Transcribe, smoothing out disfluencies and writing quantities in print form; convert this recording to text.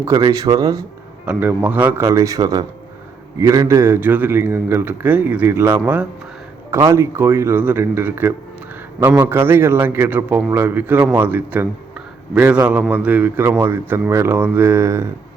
Omkareshwarar and மகா காளேஸ்வரர் 2 ஜோதிர்லிங்கங்கள் இருக்குது. இது இல்லாமல் காளி கோயில் வந்து 2 இருக்குது. நம்ம கதைகள்லாம் கேட்டிருப்போம்ல, விக்ரமாதித்தன் வேதாளம் வந்து விக்ரமாதித்தன் மேலே வந்து